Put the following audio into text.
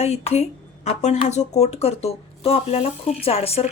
इथे आपण हा जो कोट करतो तो आपल्याला खूप जाडसर.